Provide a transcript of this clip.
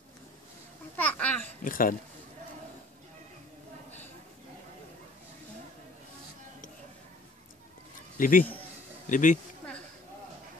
4. 1. ליבי, ליבי. מה?